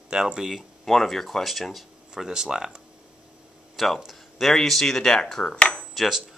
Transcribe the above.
That'll be one of your questions for this lab. So there you see the DAQ curve. Just